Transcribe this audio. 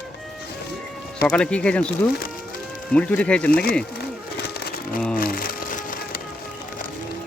সকালে কি খেয়েছেন? শুধু মুড়ি টুড়ি খেয়েছেন নাকি? ও।